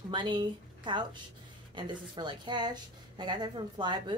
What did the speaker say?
Money pouch, and this is for like cash. I got that from Flyboo.